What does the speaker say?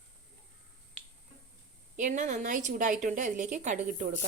എണ്ണ നന്നായി ചൂടായിട്ടുണ്ട്. അതിലേക്ക് കടുക് ഇട്ട് കൊടുക്കാം.